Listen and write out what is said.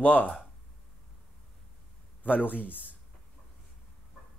Allah valorise.